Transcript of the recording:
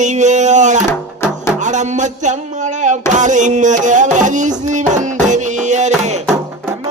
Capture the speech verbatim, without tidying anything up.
வேள அடம்மச்சம்மள பாறை மக சிவன் தேவியரே.